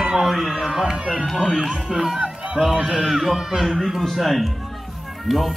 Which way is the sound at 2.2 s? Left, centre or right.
Right.